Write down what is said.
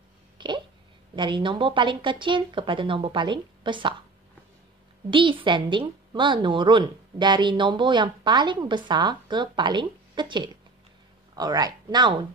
Okay, dari nombor paling kecil kepada nombor paling besar. Descending, menurun dari nombor yang paling besar ke paling kecil. Alright, now.